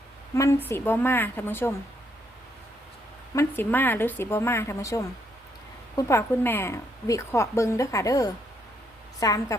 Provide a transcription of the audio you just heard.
มันสิบ่มาท่านผู้ชม มันสิมาหรือสิบ่มาท่านผู้ชม คุณพ่อคุณแม่วิเคราะห์เบิ่งเด้อค่ะเด้อ3กับ